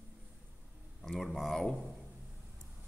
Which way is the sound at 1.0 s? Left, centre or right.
Centre.